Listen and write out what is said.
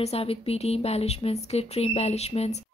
Are with beady embellishments, glittery embellishments.